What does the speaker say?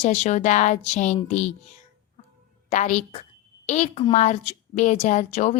જશોદા જયંતિ, તારીખ 1 માર્ચ 2024.